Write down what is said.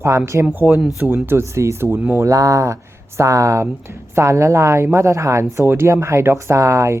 ความเข้มข้น 0.40 โมลาร์ 3. สารละลายมาตรฐานโซเดียมไฮดรอกไซด์